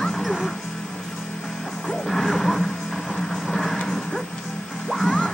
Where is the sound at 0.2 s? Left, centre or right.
Centre.